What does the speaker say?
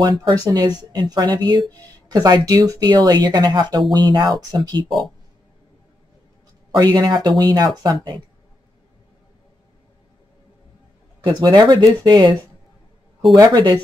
One person is in front of you, because I do feel like you're going to have to wean out some people, or you're going to have to wean out something. Because whatever this is, whoever this